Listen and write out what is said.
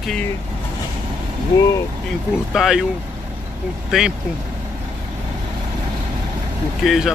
Que vou encurtar aí o tempo, porque já